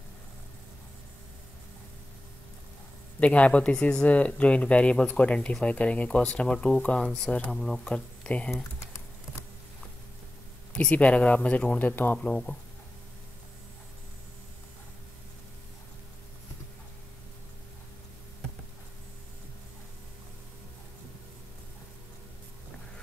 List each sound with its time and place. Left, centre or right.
3.2 s speech: left; by 7.8 s centre
7.8 s speech: centre
10.7 s speech: centre
11.9 s speech: left
12.2 s speech: centre